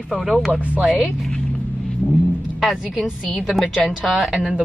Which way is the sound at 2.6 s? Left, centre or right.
Centre.